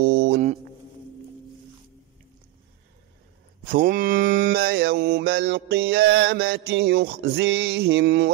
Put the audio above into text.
ثم يوم القيامة يخزيهم.